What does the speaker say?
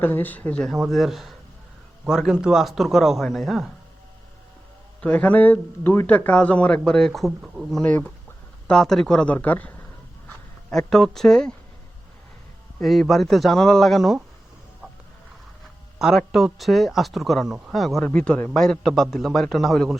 জিনিস, এই যে আমাদের ঘর কিন্তু আস্তর করাও হয় নাই। হ্যাঁ, তো এখানে দুইটা কাজ আমার একবারে খুব মানে তাড়াতাড়ি করা দরকার। একটা হচ্ছে এই বাড়িতে জানালা লাগানো, আর একটা হচ্ছে আস্তর করানো। হ্যাঁ, ঘরের ভিতরে, বাইরেরটা বাদ দিলাম, বাইরেরটা না হইলে কোনো।